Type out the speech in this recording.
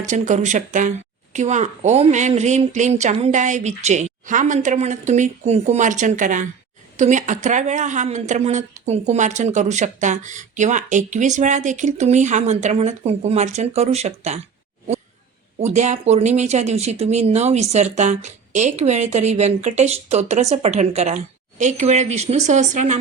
अर्चन करू शकता किंवा ओम ऐं ह्रीम क्लीम चामुंडाय विच्चे हा मंत्र म्हणत तुम्ही कुंकुमार्चन करा. तुम्ही 11 वेळा हा मंत्र म्हणत कुंकुमार्चन करू शकता किंवा 21 वेळा देखील तुम्ही हा मंत्र म्हणत कुंकुमार्चन करू शकता. उद्या पौर्णिमेच्या दिवशी तुम्ही न विसरता एक वेळ तरी व्यंकटेश स्तोत्राचं पठण करा. एक वेळ विष्णू सहस्रनाम.